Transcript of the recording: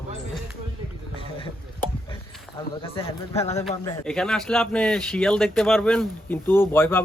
আমার কাছে হেলমেট ফেলা দেবো আমরা। এখানে আসলে আপনি শিয়াল দেখতে পারবেন, কিন্তু ভয় পাবেন।